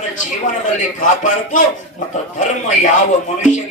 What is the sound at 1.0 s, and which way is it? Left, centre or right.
Speech, left.